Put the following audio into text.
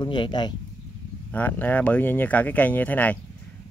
Cũng vậy đây. Đó, nó bự như cả cái cây như thế này.